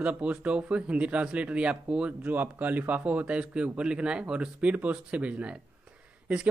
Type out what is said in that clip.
The post of Hindi translator, ये आपको जो आपका लिफाफा होता है उसके ऊपर लिखना है और स्पीड पोस्ट से भेजना है। इसके।